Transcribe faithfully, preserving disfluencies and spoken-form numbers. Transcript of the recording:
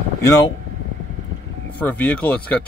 You know, for a vehicle that's got